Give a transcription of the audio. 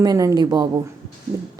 బాబు.